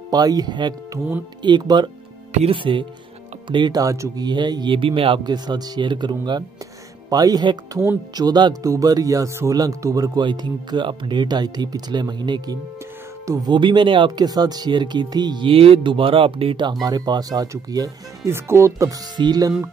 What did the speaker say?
पाई hackathon एक बार फिर से अपडेट आ चुकी है, ये भी मैं आपके साथ शेयर करूंगा। पाई हैकथॉन 14 अक्टूबर या 16 अक्टूबर को I think update आई थी पिछले महीने की, तो वो भी मैंने आपके साथ शेयर की थी। ये दोबारा अपडेट हमारे पास आ चुकी है, इसको तफसीलन।